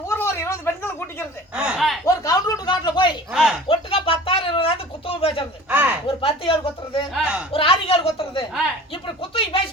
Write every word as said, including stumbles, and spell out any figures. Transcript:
ஊர்ல ஒரு இருபது பெண்களை கூட்டிக்கிறது, ஒரு கவுண்டர் வீட்டு காட்டுல போய் ஒட்டுக்கா பத்தாயிரம் இருபதாயிரத்து குத்தகை பேசுறது, ஒரு பத்து கால் கொத்துறது, ஒரு ஆறு கால் கொத்துறது, இப்படி குத்தகை பேசி.